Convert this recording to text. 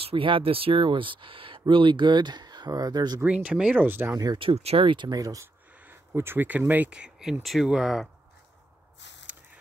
We had this year was really good. There's green tomatoes down here too, cherry tomatoes, which we can make into